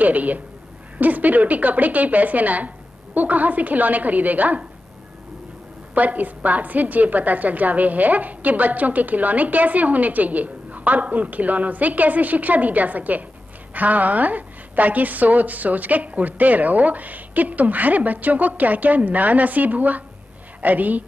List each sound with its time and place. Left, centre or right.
0.0 s a woman's voice: right
5.9 s a woman's voice: right